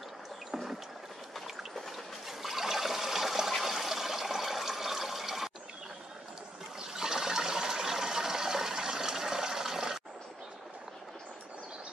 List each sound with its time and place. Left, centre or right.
0.5 s boat: centre
1.8 s toilet flush: centre
6.8 s water: centre